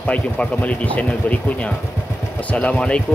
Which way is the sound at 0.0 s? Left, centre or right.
Centre.